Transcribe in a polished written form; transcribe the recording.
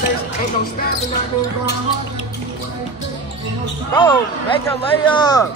Bro, make a layup.